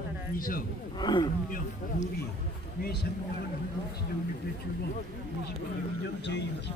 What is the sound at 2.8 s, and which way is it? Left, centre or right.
Speech, left.